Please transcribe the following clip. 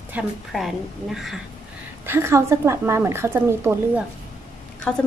Temperance นะคะ ถ้าเขาจะกลับมาเหมือนเขาจะมีตัวเลือก เขาจะ